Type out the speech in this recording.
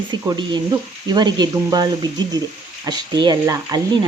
ಕೊಡಿ ಎಂದು ಇವರಿಗೆ ದುಂಬಾಲು ಬಿದ್ದಿದ್ದಿದೆ. ಅಷ್ಟೇ ಅಲ್ಲ, ಅಲ್ಲಿನ.